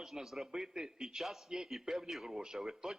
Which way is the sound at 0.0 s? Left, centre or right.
Centre.